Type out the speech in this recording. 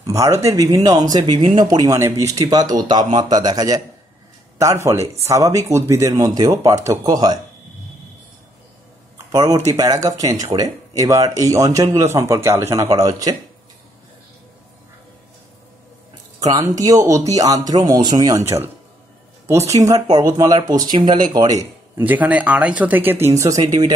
ভারতের বিভিন্ন অংশে বিভিন্ন পরিমাণে বৃষ্টিপাত ও তাপমাত্রা দেখা যায়, তার ফলে স্বাভাবিক উদ্ভিদের মধ্যেও পার্থক্য হয়। পরবর্তী প্যারাগ্রাফ চেঞ্জ করে এবার এই অঞ্চলগুলো সম্পর্কে আলোচনা করা হচ্ছে। ক্রান্তীয় অতি আর্দ্র মৌসুমী অঞ্চল। পশ্চিমঘাট পর্বতমালার পশ্চিম ঢালে গড়ে যেখানে 250 থেকে 300 সেন্টিমিটার।